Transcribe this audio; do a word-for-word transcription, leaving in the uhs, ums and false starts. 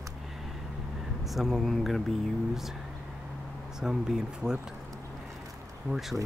Some of them going to be used, some being flipped. Virtually.